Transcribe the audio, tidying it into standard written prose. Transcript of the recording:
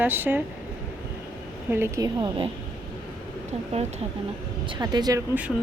আসে হলে কি হবে, তারপরে থাকে না। ছাদে যেরকম সুন্দর।